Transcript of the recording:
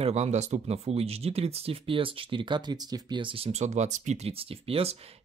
Вам доступно Full HD 30 FPS, 4K 30 FPS и 720p 30 FPS.